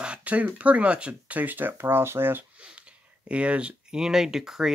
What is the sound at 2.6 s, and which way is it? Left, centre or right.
Speech, right.